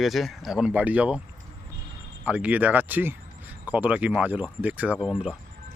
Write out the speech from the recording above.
গেছে, এখন বাড়ি যাব আর গিয়ে দেখাচ্ছি কতটা কি মাছ হলো। দেখতে থাকো বন্ধুরা।